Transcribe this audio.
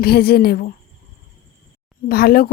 ভেজে নেব। ভালো।